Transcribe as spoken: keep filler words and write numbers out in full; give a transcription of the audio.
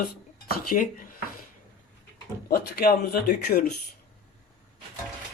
Tiki atık yağımıza döküyoruz.